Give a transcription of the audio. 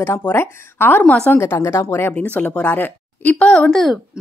தான் போறேன், 6 மாசம் அங்க தங்க தான் போறேன் அப்படின்னு சொல்ல போறாரு. இப்ப வந்து.